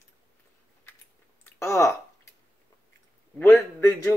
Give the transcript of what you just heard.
What did they do